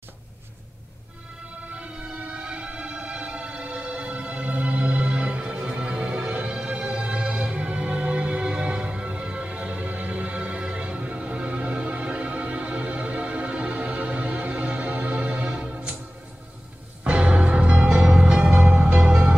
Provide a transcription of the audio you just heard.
(no speech)